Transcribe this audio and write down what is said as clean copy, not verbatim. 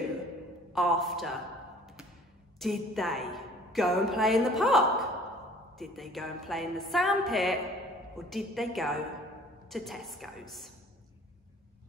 After? Did they go and play in the park? Did they go and play in the sandpit? Or did they go to Tesco's?